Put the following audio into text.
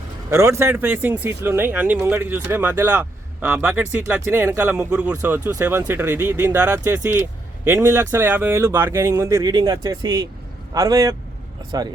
Road side facing సీట్లు ఉన్నాయి. అన్ని ముంగటికి చూస్తే మధ్యలో బకెట్ సీట్లు వచ్చినాయి. వెనకాల ముగ్గురు కూర్చోవచ్చు. 7 సీటర్ ఇది. దీని ధర వచ్చేసి 8,50,000, బార్గెనింగ్ ఉంది. రీడింగ్ వచ్చేసి 60, సారీ.